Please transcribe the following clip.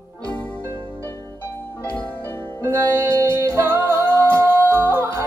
Ngày đó.